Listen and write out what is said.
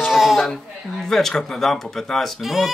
Na dan? Večkrat na dan po 15 minut.